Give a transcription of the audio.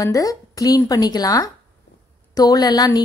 வந்து க்ளீன் பண்ணிக்கலாம். தோலெல்லாம்.